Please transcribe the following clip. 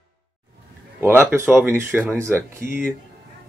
Olá pessoal, Vinícius Fernandes aqui.